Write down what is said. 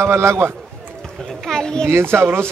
El agua? Caliente. Bien sabrosa.